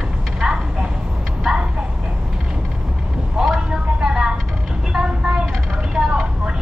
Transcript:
万年、万年です。お降りの方は一番前の扉をご利